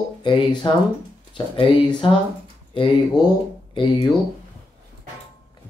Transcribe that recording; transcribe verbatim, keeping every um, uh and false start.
에이 삼, 자, 에이 사, 에이 오, 에이 육.